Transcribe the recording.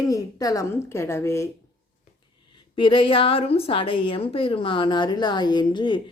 இட்டலம் கெடவே. பிறையாரும் சடை எம்பெருமான் அருளா என்று.